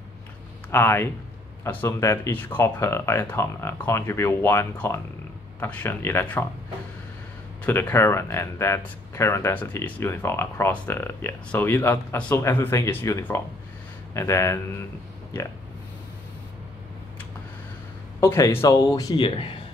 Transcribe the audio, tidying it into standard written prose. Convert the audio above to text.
I assume that each copper atom contribute one conduction electron to the current, and that current density is uniform across the, yeah. So it assume everything is uniform, and then yeah. Okay, so here.